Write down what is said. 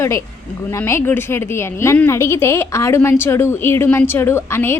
గుణమే గుడిసెడిది అని. నన్ను అడిగితే ఆడు మంచోడు ఈడు మంచోడు అనే.